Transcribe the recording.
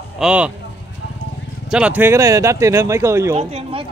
Chắc là thuê cái này là đắt tiền hơn mấy cơ nhiều.